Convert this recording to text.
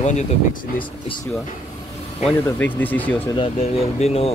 Want you to fix this issue. I want you to fix this issue so that there will be no